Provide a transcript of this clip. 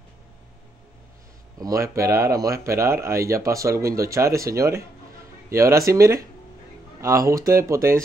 Vamos a esperar, vamos a esperar. Ahí ya pasó el Windows Share, señores. Y ahora sí, mire, ajuste de potencia.